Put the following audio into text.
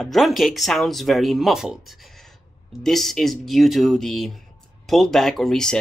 A drum kick sounds very muffled. This is due to the pulled back or reset.